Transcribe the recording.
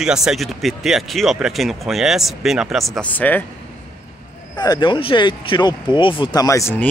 A sede do PT aqui, ó, pra quem não conhece, bem na Praça da Sé. É, deu um jeito, tirou o povo, tá mais limpo.